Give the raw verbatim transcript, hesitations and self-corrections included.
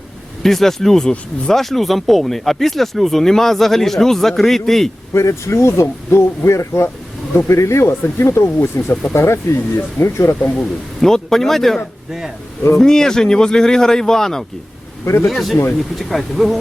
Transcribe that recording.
Після шлюзу. За шлюзом повний, а після шлюзу нема взагалі, шлюз закритий. Перед шлюзом до верха, до перелива сантиметрів вісімдесят, фотографії є. Ми вчора там були. Ну от, понимаете, Де? В Нежині, возле Григора Івановки. Перед очисною. Ні, почекайте, ви.